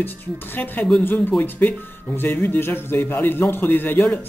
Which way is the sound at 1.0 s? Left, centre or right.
Left.